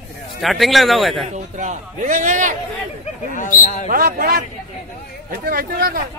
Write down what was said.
स्टार्टिंगला जाऊ आता. पळा पळा.